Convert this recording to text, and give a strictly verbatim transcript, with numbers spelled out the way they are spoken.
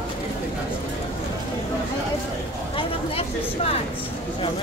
Hij heeft, hij heeft een echte zwaard.